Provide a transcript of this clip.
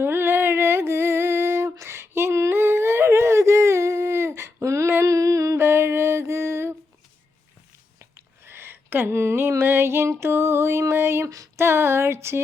அழகு என்ன அழகு உன் அன்பழகு. கன்னிமையின் தூய்மையும் தாழ்ச்சி.